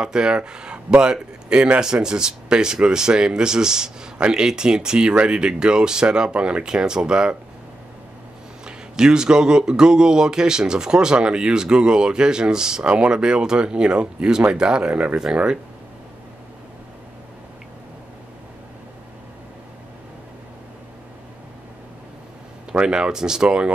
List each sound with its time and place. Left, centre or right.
0.0 s speech: centre
8.6 s speech: centre
22.7 s speech: centre